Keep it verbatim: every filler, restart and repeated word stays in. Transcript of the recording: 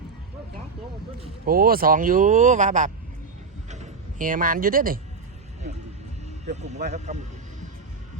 โอ้สองอยู่ว่าแบบ เฮมานอยู่เด้อนี่ เดี๋ยวกลุ่มไว้ครับคำ